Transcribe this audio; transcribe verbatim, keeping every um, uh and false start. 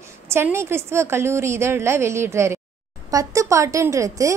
சென்னை கிறிஸ்துவ கல்லூரி இதழில் வெளியிடுறாரு. பத்து பாட்டுன்றது.